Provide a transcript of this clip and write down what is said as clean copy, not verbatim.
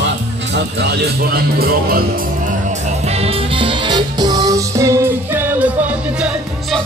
A kraljevstvo nam propada. Hele lepotice.